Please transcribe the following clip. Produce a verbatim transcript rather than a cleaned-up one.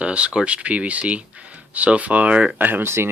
Uh, scorched P V C. So far, I haven't seen